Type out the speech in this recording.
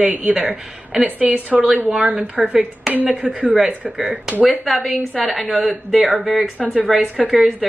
Either. And it stays totally warm and perfect in the Cuckoo rice cooker. With that being said, I know that they are very expensive rice cookers.